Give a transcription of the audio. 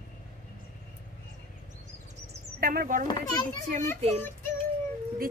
এটা আমার গরম হয়ে গেছে, দিচ্ছি আমি তেল।